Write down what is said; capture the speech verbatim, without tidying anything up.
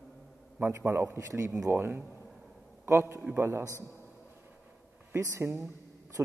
manchmal auch nicht lieben wollen, Gott überlassen, bis hin zu